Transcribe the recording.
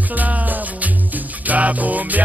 Clavo. La cumbia.